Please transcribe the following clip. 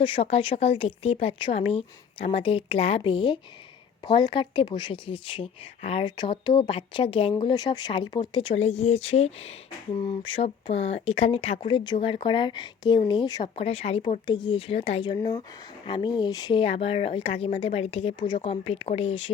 তো সকাল সকাল দেখতেই পাচ্ছ আমি আমাদের ক্লাবে ফল কাটতে বসে গিয়েছি। আর যত বাচ্চা গ্যাংগুলো সব শাড়ি পরতে চলে গিয়েছে, সব এখানে ঠাকুরের জোগাড় করার কেউ নেই, সব কটা শাড়ি পরতে গিয়েছিল। তাই জন্য আমি এসে আবার ওই কাকিমাদের বাড়ি থেকে পুজো কমপ্লিট করে এসে।